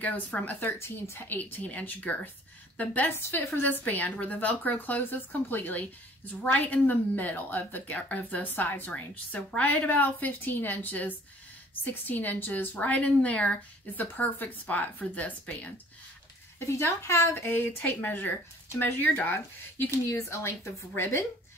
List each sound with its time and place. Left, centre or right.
0.3 s speech: centre
0.7 s a woman's voice: left
7.9 s a woman's voice: left
16.5 s a woman's voice: left
18.0 s speech: left
20.1 s a woman's voice: left